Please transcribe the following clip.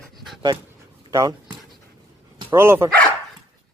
Back. Down. Roll over.